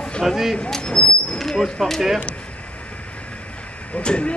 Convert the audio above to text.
Vas-y, pose par terre. Ok.